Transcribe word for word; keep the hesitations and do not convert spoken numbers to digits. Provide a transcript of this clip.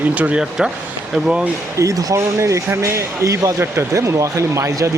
ইন্টেরিয়ারটা। এবং এই ধরনের এখানে এই বাজারটাতে নোয়াখালী মাইজা।